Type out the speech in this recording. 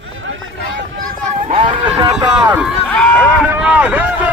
Mari setan.